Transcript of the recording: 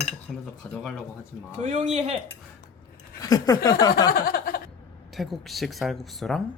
하면서 가져가려고 하지 마. 조용히 해. 태국식 쌀국수랑.